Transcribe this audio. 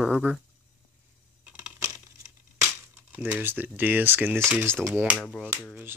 Burger. There's the disc, and this is the Warner Brothers.